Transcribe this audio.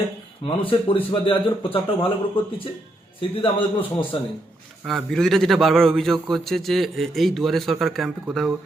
মানুষের পরিষেবা দেওয়ার জন্য প্রচারটাও ভালো করে করতেছে, সেই দিকে আমাদের কোনো সমস্যা নেই। বিরোধীরা যেটা বারবার অভিযোগ করছে যে এই দুয়ারে সরকার ক্যাম্পে কোথাও।